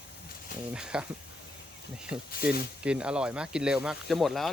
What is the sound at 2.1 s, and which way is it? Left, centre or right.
Speech, centre.